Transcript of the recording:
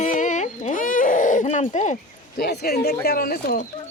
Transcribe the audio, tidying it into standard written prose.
এখানে আনতে তুই আজকে দেখতে আর অনেক।